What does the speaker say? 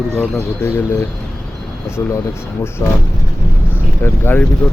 দুর্ঘটনা ঘটে গেলে আসলে অনেক সমস্যা। গাড়ির ভিতর।